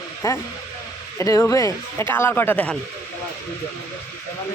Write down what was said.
হ্যাঁ, এটাই হবে। কালার কয়টা দেখান?